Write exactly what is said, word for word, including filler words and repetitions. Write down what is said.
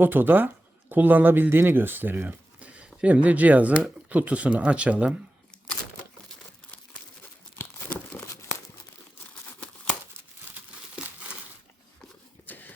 Otoda kullanılabildiğini gösteriyor. Şimdi cihazı kutusunu açalım.